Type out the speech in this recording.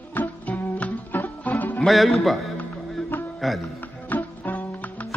Maya Yuba Ali.